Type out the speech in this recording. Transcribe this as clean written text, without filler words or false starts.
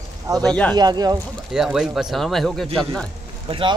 तो भैया आगे आओ, या वही बसरामा हो के चलना है।